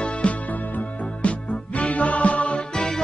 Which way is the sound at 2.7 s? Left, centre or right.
Centre.